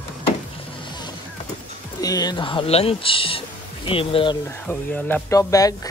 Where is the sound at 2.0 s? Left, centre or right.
Centre.